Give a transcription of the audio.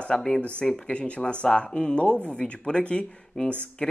Sabendo sempre que a gente lançar um novo vídeo por aqui, inscreva.